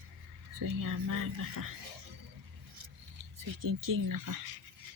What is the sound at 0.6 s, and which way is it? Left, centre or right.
Speech, right.